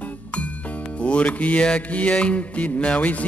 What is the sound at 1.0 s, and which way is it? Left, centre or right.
Music, left.